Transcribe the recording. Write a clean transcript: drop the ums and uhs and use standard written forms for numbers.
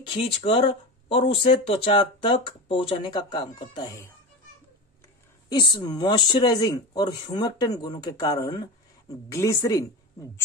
खींचकर और उसे त्वचा तक पहुंचाने का काम करता है। इस मॉइस्चराइजिंग और ह्यूमेक्टेंट गुणों के कारण ग्लिसरीन।